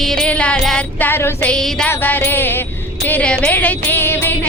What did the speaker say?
வளர்த்தருள் செய்தவரே திருவிழை தீவினை.